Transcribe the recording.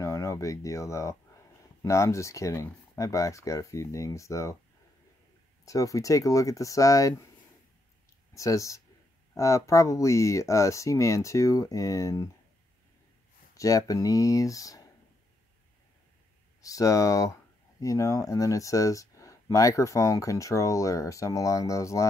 No big deal though. No, I'm just kidding. My box got a few dings though. So if we take a look at the side, it says probably Siman 2 in Japanese. So, you know, and then it says microphone controller or something along those lines.